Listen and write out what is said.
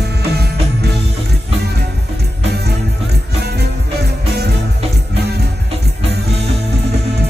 (no speech)